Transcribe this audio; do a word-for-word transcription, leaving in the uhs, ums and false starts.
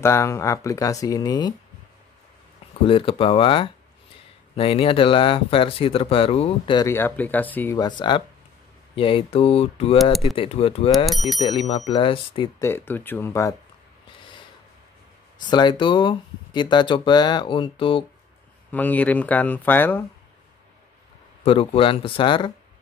Tentang aplikasi ini, gulir ke bawah. Nah, ini adalah versi terbaru dari aplikasi WhatsApp, yaitu dua titik dua puluh dua titik lima belas titik tujuh empat. Setelah itu kita coba untuk mengirimkan file berukuran besar.